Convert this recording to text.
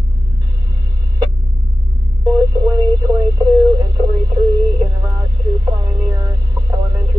4, 20, 22, and 23 en route to Pioneer Elementary.